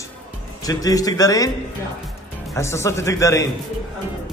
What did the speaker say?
كنتي ايش تقدرين؟ لا. هسه صرتي تقدرين.